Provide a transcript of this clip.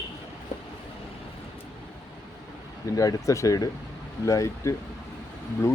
ഇതിന്റെ അടുത്ത shade light blue.